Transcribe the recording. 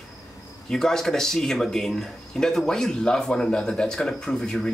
You guys going to see him again. You know, the way you love one another, that's going to prove if you really